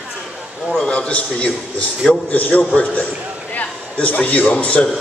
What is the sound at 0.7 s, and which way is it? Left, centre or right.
Speech, centre.